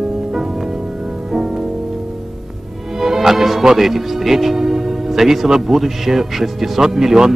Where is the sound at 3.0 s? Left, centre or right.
Centre.